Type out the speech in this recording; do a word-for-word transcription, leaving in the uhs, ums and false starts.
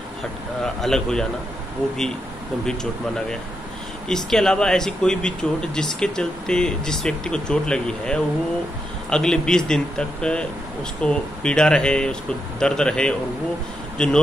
हट अलग हो जाना, वो भी गंभीर चोट माना गया है। इसके अलावा ऐसी कोई भी चोट जिसके चलते जिस व्यक्ति को चोट लगी है वो अगले बीस दिन तक उसको पीड़ा रहे, उसको दर्द रहे और वो जो।